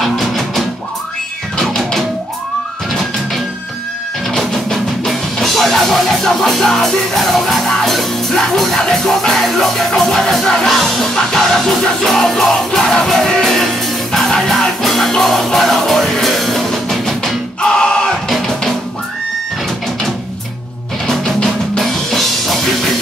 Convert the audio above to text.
Con la boleta falsa, dinero ganar, la gula de comer lo que no puedes tragar. Macabra asociación con cara feliz. Nada ya importa, todos van a morir. ¡Ay!